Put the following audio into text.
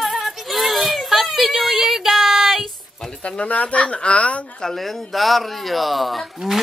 Happy New Year, guys! Palitan na natin ang kalendaryo.